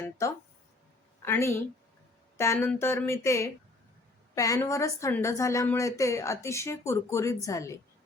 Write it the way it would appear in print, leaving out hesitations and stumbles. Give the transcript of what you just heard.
आणि त्यानंतर मी ते पॅनवरच थंड झाल्यामुळे ते अतिशय कुरकुरीत झाले.